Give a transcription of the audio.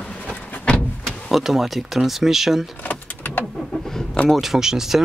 Automatic transmission, a multifunctional steering.